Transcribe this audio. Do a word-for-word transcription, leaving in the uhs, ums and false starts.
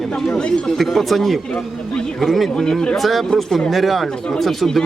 Тих пацанів. Ви розумієте, це просто нереально. На це все дивитися.